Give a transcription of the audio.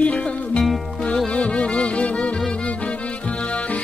감고.